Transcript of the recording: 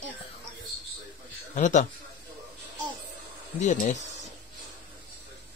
Ano to? S. Hindi yan S.